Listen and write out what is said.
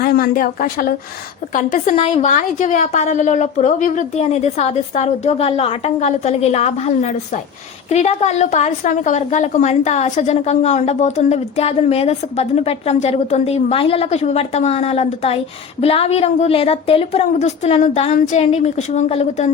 అందే అవకాశాలు కనిపిస్తున్నాయి. వాణిజ్య వ్యాపారాలలో పురోభివృద్ధి అనేది సాధిస్తారు. ఉద్యోగాల్లో ఆటంకాలు తొలగి లాభాలు నడుస్తాయి. క్రీడాకారులు, పారిశ్రామిక వర్గాలకు మరింత ఆశాజనకంగా ఉండబోతుంది. విద్యార్థులు మేధస్సుకు పదును పెట్టడం జరుగుతుంది. మహిళలకు శుభవర్తమానాలు అందుతాయి. గులాబీ రంగు లేదా తెలుపు రంగు దుస్తులను దానం చేయండి, మీకు శుభం కలుగుతుంది.